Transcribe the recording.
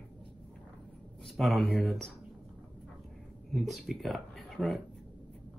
Spot on here that needs to be got is right.